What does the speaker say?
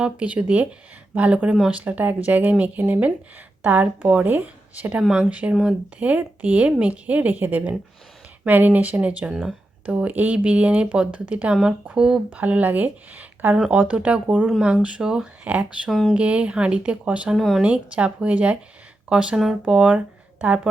কিছু দিয়ে ভালো করে মশলাটা এক জায়গায় মেখে নেবেন। তারপরে সেটা মাংসের মধ্যে দিয়ে মেখে রেখে দেবেন ম্যারিনেশনের জন্য। তো এই বিরিয়ানির পদ্ধতিটা আমার খুব ভালো লাগে, কারণ অতটা গরুর মাংস একসঙ্গে হাঁড়িতে কষানো অনেক চাপ হয়ে যায়। কষানোর পর তারপর।